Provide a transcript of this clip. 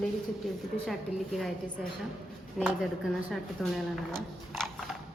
ചുറ്റിയെടുത്തിട്ട് ഷർട്ടിലേക്ക് കയറ്റിയ ശേഷം നെയ്തെടുക്കുന്ന ഷർട്ട് തുണികളാണത്.